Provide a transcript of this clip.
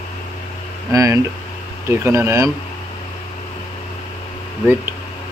and taken an amp with.